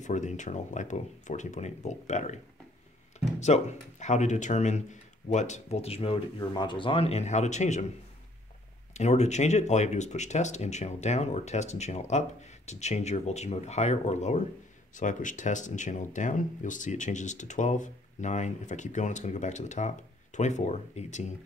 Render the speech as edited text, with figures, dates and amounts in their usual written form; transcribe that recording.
For the internal LiPo 14.8 volt battery. So how to determine what voltage mode your module's on and how to change them. In order to change it, all you have to do is push test and channel down or test and channel up to change your voltage mode higher or lower. So I push test and channel down, you'll see it changes to 12, 9. If I keep going, it's going to go back to the top, 24, 18.